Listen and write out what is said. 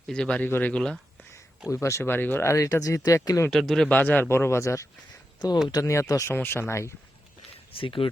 এই যে বাড়িঘর এগুলা, ওই পাশে বাড়িঘর। আর এটা যেহেতু 1 কিলোমিটার দূরে বাজার, বড় বাজার, তো ওইটা নিয়ে তো আর সমস্যা নাই। সিকিউরিটি।